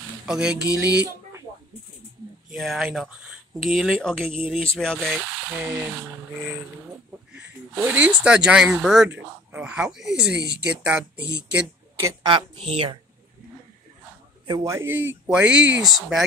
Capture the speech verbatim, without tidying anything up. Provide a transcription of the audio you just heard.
Okay, Gilly. Yeah, I know. Gilly. Okay, Gilly is okay. And uh, what is that giant bird? Oh, how is he get that? He get get up here. And why? Why is back?